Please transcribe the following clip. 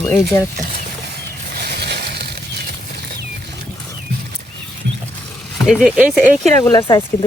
এই যে একটা, এই যে এই ক্ষীরাগুলার সাইজ কিন্তু।